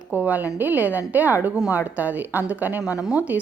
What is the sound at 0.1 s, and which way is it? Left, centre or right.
A woman's voice, right.